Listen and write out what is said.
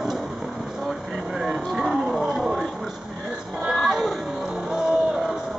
Sau crime,